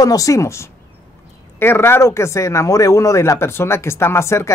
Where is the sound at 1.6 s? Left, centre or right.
Left.